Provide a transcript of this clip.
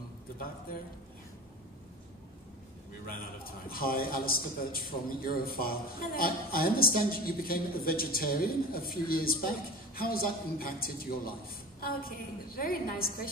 The back there? We ran out of time. Hi, Alistair Birch from Europhile. Hello. I understand you became a vegetarian a few years back. How has that impacted your life? Okay, very nice question.